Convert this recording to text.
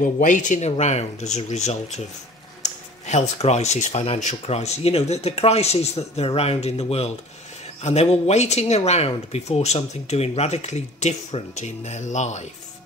Were waiting around as a result of health crisis, financial crisis, you know, the crises that they're around in the world. And they were waiting around before something doing radically different in their life.